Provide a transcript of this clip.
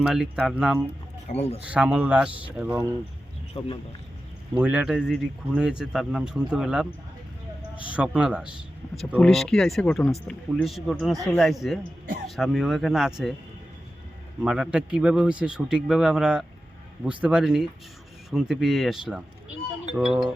মালিক তার নাম শ্যামল দাস এবং মহিলাটা যিনি খুন হয়েছে তার নাম শুনতে পেলাম স্বপ্না দাস। আচ্ছা, পুলিশ কি আইছে ঘটনাস্থলে? পুলিশ ঘটনাস্থলে আইছে, স্বামীও এখানে আছে। মার্ডারটা কীভাবে হয়েছে সঠিকভাবে আমরা বুঝতে পারিনি, শুনতে পেয়ে আসলাম। তো।